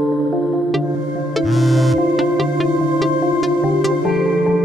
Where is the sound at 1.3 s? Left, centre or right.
Centre.